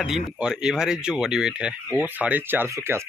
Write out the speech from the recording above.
दिन और एवरेज जो बॉडी वेट है वो 450 के आसपास।